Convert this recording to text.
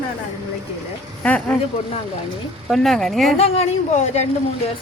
அது முளைக்கல. இது பொன்னாங்கானி. பொன்னாங்கண்ணி. பொன்னாங்கானியும் 2-3 வருஷம்.